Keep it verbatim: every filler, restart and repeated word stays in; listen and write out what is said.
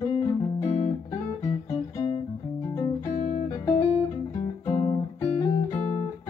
(no speech)